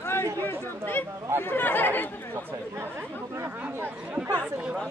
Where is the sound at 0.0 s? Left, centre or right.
Left.